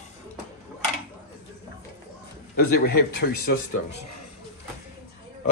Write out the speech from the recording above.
Is that we have two systems.